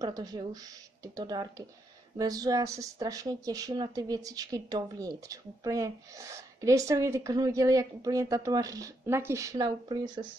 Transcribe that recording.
Protože už tyto dárky vezu, já se strašně těším na ty věcičky dovnitř. Úplně, když jste mě teď viděli, jak úplně ta tvář natěšená, úplně se.